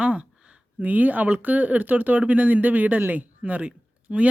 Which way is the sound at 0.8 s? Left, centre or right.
Right.